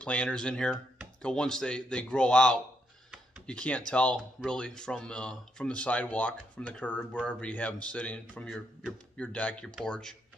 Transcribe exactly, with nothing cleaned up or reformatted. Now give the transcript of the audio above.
Planters in here. Because once they, they grow out, you can't tell really from, uh, from the sidewalk, from the curb, wherever you have them sitting, from your, your, your deck, your porch.